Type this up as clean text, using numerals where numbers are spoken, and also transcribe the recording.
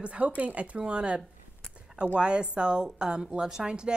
Was hoping I threw on a YSL Loveshine today.